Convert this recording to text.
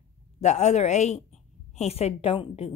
The other 8, he said, don't do.